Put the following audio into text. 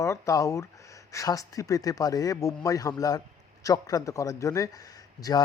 তাহুর শাস্তি পেতে পারে মুম্বাই হামলার চক্রান্ত করার জন্যে, যা।